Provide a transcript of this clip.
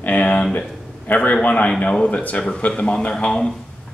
And everyone I know that's ever put them on their home